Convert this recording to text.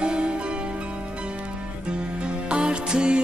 Artıyor.